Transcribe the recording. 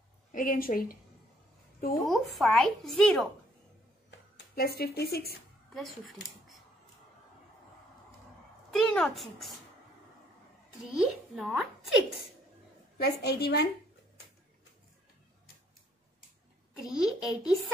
Again show it. 2 250 plus 56 plus 56. 306. 306 plus 81. 387.